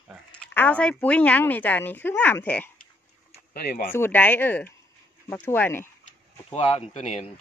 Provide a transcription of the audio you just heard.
เอาใส่ปุ๋ยหยังนี่จ้ะ นี่คืองามแท้ ตัวนี้บ่ สูตรใด เออ บักถั่วนี่ บักถั่วตัวนี้